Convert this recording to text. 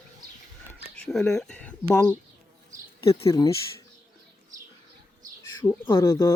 Şöyle bal getirmiş. Şu arada.